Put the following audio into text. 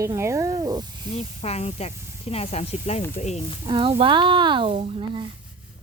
งเออ นี่ฟังจากที่นา30ไร่ของตัวเอง เอาว้าวนะคะ